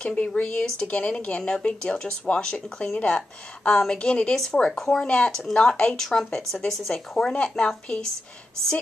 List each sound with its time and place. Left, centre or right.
0.0 s speech: left
5.0 s speech: left